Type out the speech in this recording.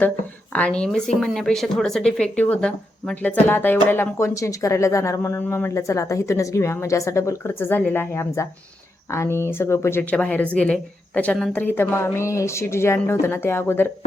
आणि मिसिंग म्हणण्यापेक्षा थोडंसं डिफेक्टिव्ह होतं. म्हटलं चला आता एवढ्या लांब कोण चेंज करायला जाणार, म्हणून मग म्हटलं चला आता इथूनच घेऊया. म्हणजे असा डबल खर्च झालेला आहे आमचा आणि सगळं बजेटच्या बाहेरच गेले. त्याच्यानंतर इथं मग आम्ही हे शीट जे आणलं होतं ना, ते अगोदर.